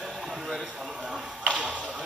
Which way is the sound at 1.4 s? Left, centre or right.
Right.